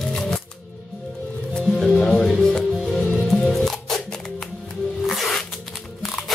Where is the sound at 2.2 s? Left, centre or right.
Centre.